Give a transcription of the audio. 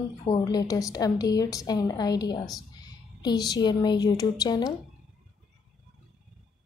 For latest updates and ideas. Please share my YouTube channel.